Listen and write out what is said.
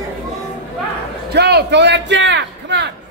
Joe, throw that jab. Come on.